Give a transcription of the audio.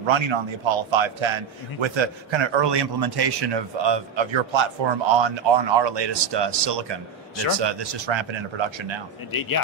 Running on the Apollo 510 with a kind of early implementation of your platform on our latest silicon that's just ramping into production now. Indeed, yeah.